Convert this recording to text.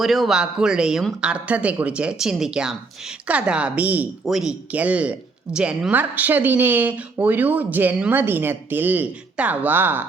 ഓരോ വാക്കുകളുടെയും അർത്ഥത്തെക്കുറിച്ച് ചിന്തിക്കാം. കഥാപി ഒരിക്കൽ, ജന്മർക്ഷദിനെ ഒരു ജന്മദിനത്തിൽ, തവ.